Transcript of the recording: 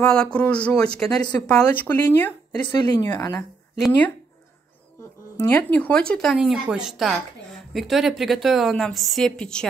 Кружочки. Нарисуй палочку, линию. Рисуй линию, Анна. Линию? Нет, не хочет, Аня не хочет. Так, Виктория приготовила нам все печати.